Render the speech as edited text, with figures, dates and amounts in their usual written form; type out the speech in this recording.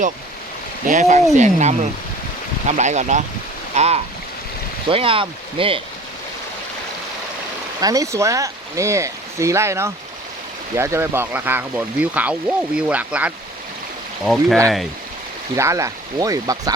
จบ เดี๋ยวให้ฟังเสียงน้ำไหลก่อนเนาะ สวยงามนี่ ทางนี้สวยฮะนี่4 ไร่เนาะ เดี๋ยวจะไปบอกราคาข้างบนวิวเขาโว้วิวหลักล้าน Okay. กี่ล้านล่ะโอ้ยบักสาม